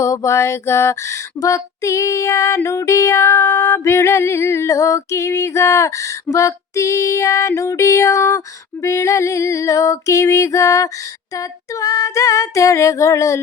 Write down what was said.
ಬಾಯ್ಗ, ಭಕ್ತಿಯ ನುಡಿಯ ಬೀಳಲಿಲ್ಲೋ ಕಿವಿಗ, ಭಕ್ತಿಯ ನುಡಿಯ ಬೀಳಲಿಲ್ಲೋ ಕಿವಿಗ, ತತ್ವದ ತೆರೆಗಳಲ್ಲಿ.